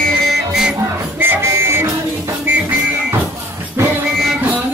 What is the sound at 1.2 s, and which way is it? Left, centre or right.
Music, right.